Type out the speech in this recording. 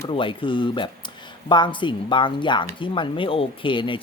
รวยคือแบบบางสิ่งบางอย่างที่มันไม่โอเคใน